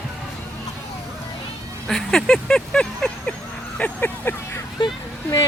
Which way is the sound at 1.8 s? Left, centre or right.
Centre.